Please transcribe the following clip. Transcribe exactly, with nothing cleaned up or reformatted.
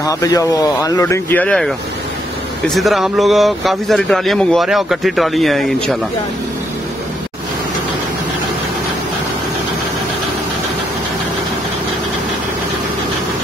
यहाँ पे जो वो अनलोडिंग किया जाएगा। इसी तरह हम लोग काफ़ी सारी ट्रालियाँ मंगवा रहे हैं और इकट्ठी ट्रालियाँ आएंगी इंशाल्लाह।